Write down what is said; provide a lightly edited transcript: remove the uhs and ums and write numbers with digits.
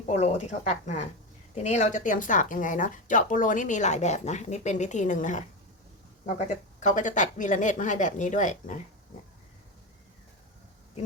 โปโลที่เขาตัดมา ทีนี้เราจะเตรียมสากยังไงเนาะเจาะโปโลนี่มีหลายแบบนะนี่เป็นวิธีหนึ่งนะคะ เขาก็จะตัดวีระเนตมาให้แบบนี้ด้วยนะ